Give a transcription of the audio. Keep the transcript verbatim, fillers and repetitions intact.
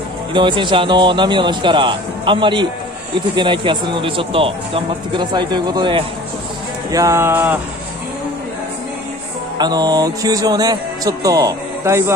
井上選手、あの涙の日からあんまり打ててない気がするので、ちょっと頑張ってくださいということで、いやー、あのー、球場ね、ちょっとだいぶ。